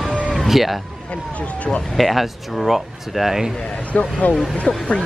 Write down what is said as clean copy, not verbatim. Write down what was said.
Yeah. Temperature's dropped. It has dropped today. Yeah, it's not cold. It's not freezing.